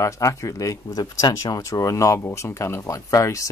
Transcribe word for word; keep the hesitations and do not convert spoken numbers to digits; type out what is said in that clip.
Accurately with a potentiometer or a knob or some kind of like very